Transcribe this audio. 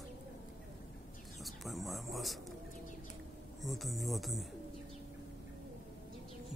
Сейчас поймаем вас. Вот они, вот они.